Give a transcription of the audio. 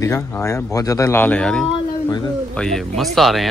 दिखा। हाँ यार बहुत ज़्यादा लाल है यार ये। और ये मस्त आ रहे हैं।